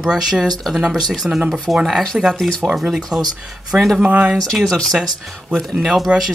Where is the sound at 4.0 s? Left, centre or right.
Right.